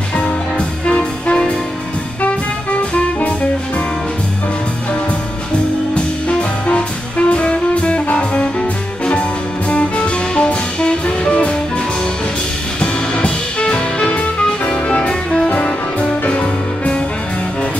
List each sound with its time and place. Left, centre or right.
0.1 s music: left
2.9 s music: left
5.9 s music: left
12.8 s music: centre